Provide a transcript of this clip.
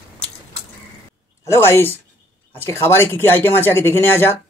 Hello guys, আজকে খাবারে কী কী item আছে আগে দেখে নেওয়া যাক।